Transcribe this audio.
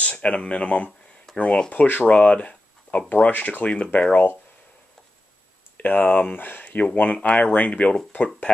At a minimum. You're going to want a push rod, a brush to clean the barrel. You'll want an eye ring to be able to put